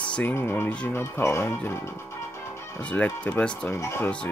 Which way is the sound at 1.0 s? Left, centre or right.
Left.